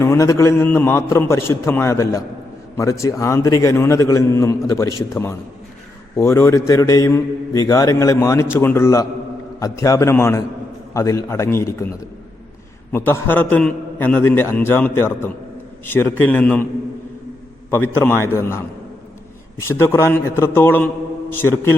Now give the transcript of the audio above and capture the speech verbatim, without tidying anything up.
ന്യൂനതകളിൽ നിന്ന് മാത്രം പരിശുദ്ധമായതല്ല, മറിച്ച് ആന്തരിക ന്യൂനതകളിൽ നിന്നും അത് പരിശുദ്ധമാണ്. ഓരോരുത്തരുടെയും വികാരങ്ങളെ മാനിച്ചുകൊണ്ടുള്ള അധ്യാപനമാണ് അതിൽ അടങ്ങിയിരിക്കുന്നത്. മുത്തഹറത്തുൻ എന്നതിന്റെ അഞ്ചാമത്തെ അർത്ഥം ഷിർക്കിൽ നിന്നും പവിത്രമായത് എന്നാണ്. വിശുദ്ധ ഖുർആൻ എത്രത്തോളം ഷിർക്കിൽ